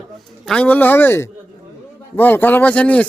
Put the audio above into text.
আমি বললে হবে? বল, কত পয়সা নিয়ে?